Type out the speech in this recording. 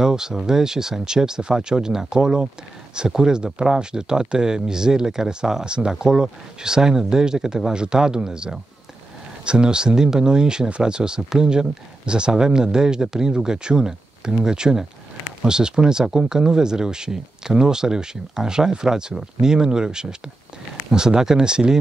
Să vezi și să începi să faci ordine acolo, să cureți de praf și de toate mizeriile care sunt acolo și să ai nădejde că te va ajuta Dumnezeu. Să ne osândim pe noi înșine, fraților, să plângem, însă să avem nădejde prin rugăciune, prin rugăciune. O să spuneți acum că nu veți reuși, că nu o să reușim. Așa e, fraților, nimeni nu reușește. Însă dacă ne silim,